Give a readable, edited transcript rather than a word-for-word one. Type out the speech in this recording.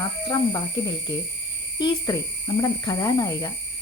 മാത്രം ബാക്കി നിൽക്കെ ഈ സ്ത്രീ, നമ്മുടെ കഥാനായിക,